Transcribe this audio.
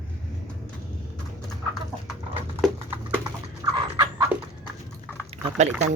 Papalitan.